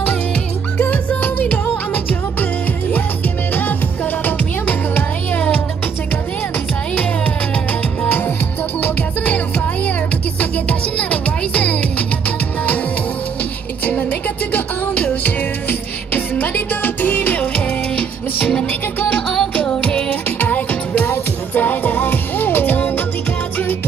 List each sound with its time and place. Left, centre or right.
0.8 s music: left
4.2 s music: left
8.8 s music: left
10.4 s music: left
16.1 s music: left
18.7 s music: left
19.8 s music: left
20.1 s music: left